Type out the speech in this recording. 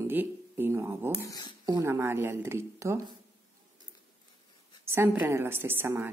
Quindi di nuovo una maglia al dritto, sempre nella stessa maglia.